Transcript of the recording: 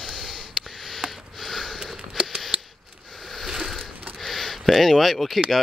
But anyway, we'll keep going.